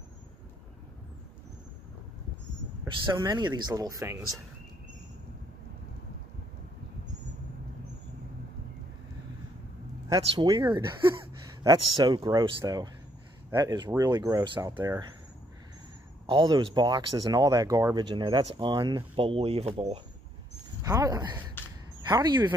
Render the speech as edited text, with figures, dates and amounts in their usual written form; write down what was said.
There's so many of these little things. That's weird. That's so gross, though. That is really gross out there. All those boxes and all that garbage in there. That's unbelievable. How do you even